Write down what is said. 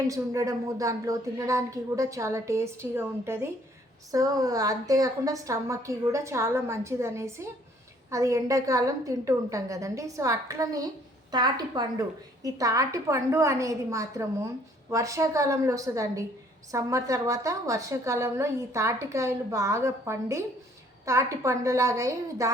ఉండడము, దాంట్లో తినడానికి కూడా చాలా టేస్టీగా ఉంటుంది. సో అంతేకాకుండా స్టమక్కి కూడా చాలా మంచిది అనేసి అది ఎండాకాలం తింటూ ఉంటాం కదండి. సో అట్లనే తాటిపండు, ఈ తాటిపండు అనేది మాత్రము వర్షాకాలంలో వస్తుందండి. సమ్మర్ తర్వాత వర్షాకాలంలో ఈ తాటికాయలు బాగా పండి తాటి పండ్లలాగా.